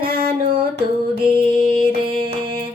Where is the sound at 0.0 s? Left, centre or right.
Right.